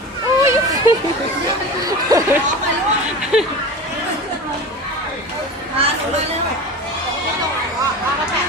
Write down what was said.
อุ้ย มาเร็ว